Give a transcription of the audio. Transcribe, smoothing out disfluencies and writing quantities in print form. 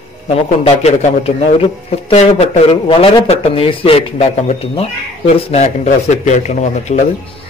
നമുക്ക് ഉണ്ടാക്കിയെടുക്കാൻ പറ്റുന്ന ഒരു പ്രത്യേകപ്പെട്ട ഒരു വളരെ പെട്ടെന്ന് ഈസി ആയിട്ട് ഉണ്ടാക്കാൻ പറ്റുന്ന ഒരു സ്നാക്കിന്റെ റെസിപ്പി ആയിട്ടാണ് വന്നിട്ടുള്ളത്.